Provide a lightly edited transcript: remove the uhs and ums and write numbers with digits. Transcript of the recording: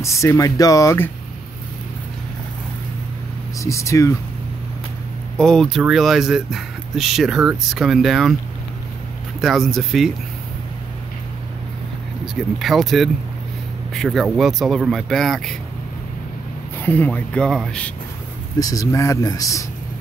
Save my dog. He's too old to realize that this shit hurts coming down thousands of feet. He's getting pelted. I'm sure I've got welts all over my back. Oh my gosh, this is madness.